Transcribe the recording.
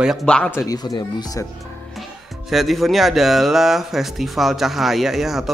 Banyak banget side eventnya, buset. Side eventnya adalah Festival Cahaya ya, atau